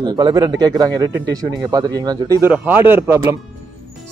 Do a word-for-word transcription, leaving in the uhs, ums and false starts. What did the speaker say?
பல பேர் ரெண்டு கேட்குறாங்க, ரிட்டன் இஷ்யூ நீங்கள் பார்த்துருக்கீங்களான்னு சொல்லிட்டு. இது ஒரு ஹார்ட்வேர் ப்ராப்ளம்.